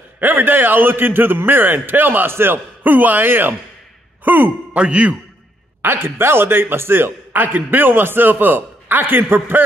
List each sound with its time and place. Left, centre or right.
0.2 s a man's voice: right
4.7 s a man's voice: right
5.8 s a man's voice: right